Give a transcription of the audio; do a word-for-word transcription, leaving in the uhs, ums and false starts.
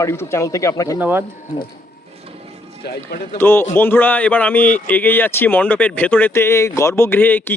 YouTube channel থেকে আপনাকে। ধন্যবাদ। তো বন্ধুরা, এবার আমি এগিয়ে যাচ্ছি মণ্ডপের ভেতরেতে, গর্ভগৃহে কি।